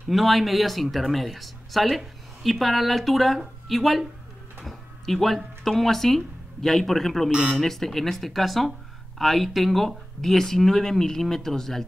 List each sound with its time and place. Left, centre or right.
0.1 s a woman's voice: centre
7.2 s speech: right
7.5 s a woman's voice: centre